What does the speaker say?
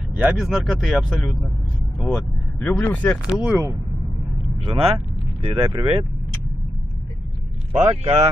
Я без наркоты абсолютно. Вот. Люблю всех, целую. Жена, передай привет. Пока.